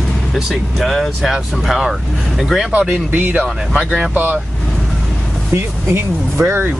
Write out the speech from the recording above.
This thing does have some power. And Grandpa didn't beat on it. My grandpa, he very